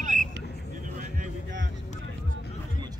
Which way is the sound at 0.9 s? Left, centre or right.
Right.